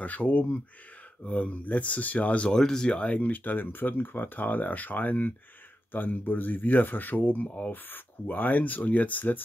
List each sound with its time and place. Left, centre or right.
0.0 s speech: left
2.5 s speech: centre; by 9.4 s left